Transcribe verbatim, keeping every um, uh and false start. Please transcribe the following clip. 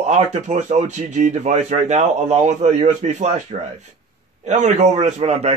Octopus O T G device right now, along with a U S B flash drive. And I'm gonna go over this when I'm back.